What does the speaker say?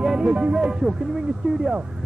Yeah, easy Rachel, can you ring the studio?